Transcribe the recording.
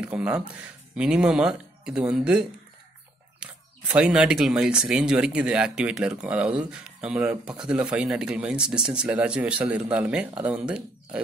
பண்ணியிருக்கோம்னா மினிமமாக இது வந்து 5 nautical miles range வரைக்கும் இது ஆக்டிவேட்டில் இருக்கும். அதாவது நம்மளோட பக்கத்தில் 5 நாட்டிக்கல் மைல்ஸ் டிஸ்டன்ஸில் ஏதாச்சும் வெசல் இருந்தாலுமே அதை வந்து